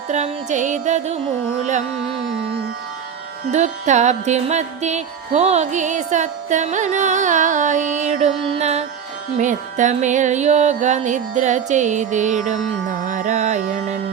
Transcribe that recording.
ചെയ്തതുമൂലം ദുഃഖാബ്ധി മധ്യേ ഭോഗി സത്തമനായിടുന്ന മെത്തമേൽ യോഗനിദ്ര ചെയ്തിടും നാരായണൻ.